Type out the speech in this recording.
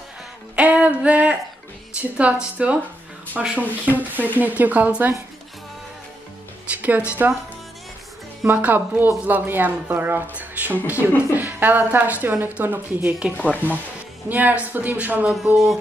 Edhe qëta qëtu, është shumë cute, prit një t'ju kallzoj. Që kjo qëta, ma ka bo vllavi jem dhurat, shumë cute. Edhe tash unë këto nuk i heki kurrë mo. Njerëz, s'po dim çka me bo.